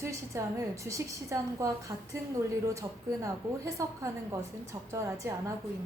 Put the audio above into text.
미술시장을 주식시장과 같은 논리로 접근하고 해석하는 것은 적절하지 않아 보인다.